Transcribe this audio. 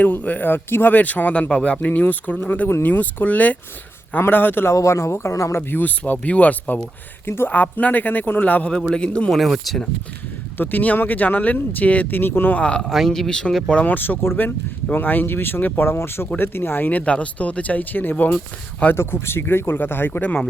কীভাবে এর সমাধান পাবো, আপনি নিউজ করুন। আমরা দেখুন, নিউজ করলে আমরা হয়তো লাভবান হব, কারণ আমরা ভিউয়ার্স পাবো, কিন্তু আপনার এখানে কোনো লাভ হবে বলে কিন্তু মনে হচ্ছে না। তো তিনি আমাকে জানালেন যে তিনি কোনো আইনজীবীর সঙ্গে পরামর্শ করবেন এবং আইনজীবীর সঙ্গে পরামর্শ করে তিনি আইনের দ্বারস্থ হতে চাইছেন এবং হয়তো খুব শীঘ্রই কলকাতা হাইকোর্টে মামলা।